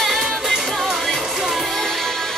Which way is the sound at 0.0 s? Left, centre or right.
Centre.